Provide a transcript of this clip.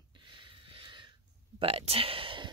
But